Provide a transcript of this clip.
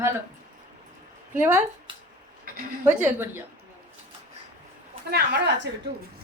ভালো ফ্লেভার হয়েছে। ওখানে আমারও আছে বেটু।